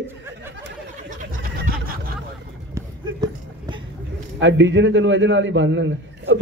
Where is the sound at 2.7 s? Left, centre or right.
Centre.